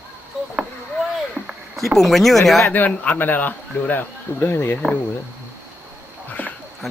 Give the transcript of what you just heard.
โชว์ฝีมือเว้ย ขี้ปุ่มกันยื่นเนี่ย นี่มันอัดมาแล้วเหรอ ดูได้เหรอ ดูได้เลย ให้ดูนะ